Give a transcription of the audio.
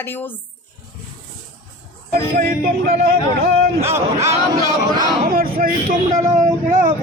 News. শহীদ তোমরা লও প্রণাম, আমার শহীদ তোমরা লও প্রণাম।